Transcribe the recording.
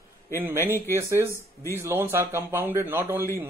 In many cases, these loans are compounded not only